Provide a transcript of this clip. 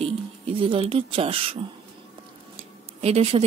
Is equal to 400। এটার সাথে।